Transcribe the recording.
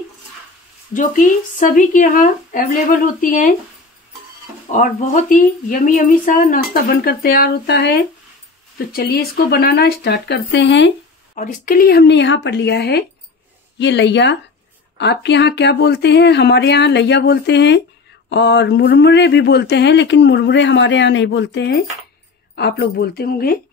जो कि सभी के यहाँ अवेलेबल होती हैं और बहुत ही यमी यमी सा नाश्ता बनकर तैयार होता है। तो चलिए इसको बनाना स्टार्ट करते हैं। और इसके लिए हमने यहाँ पर लिया है ये लैया। आपके यहाँ क्या बोलते हैं? हमारे यहाँ लैया बोलते हैं और मुरमुरे भी बोलते हैं, लेकिन मुरमुरे हमारे यहाँ नहीं बोलते हैं, आप लोग बोलते होंगे।